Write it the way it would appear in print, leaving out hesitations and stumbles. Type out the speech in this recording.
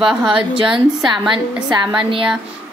वह जन सामान्य।